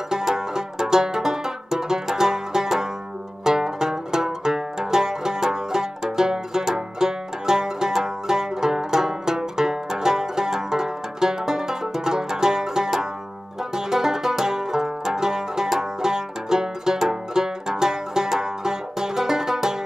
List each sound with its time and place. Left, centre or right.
0.1 s banjo: right
3.4 s music: centre
13.7 s banjo: centre